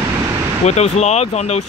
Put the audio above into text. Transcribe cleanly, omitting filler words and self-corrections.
With those logs on those